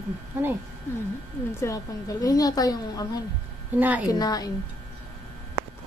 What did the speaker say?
Ano eh? Yung tinatanggal. Yun yata yung ano, Hinain. Kinain.